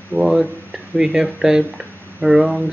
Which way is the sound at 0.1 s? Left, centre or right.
Centre.